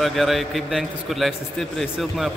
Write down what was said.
Gerai, kaip dengtis, kur leistis stipriai, silpnojo.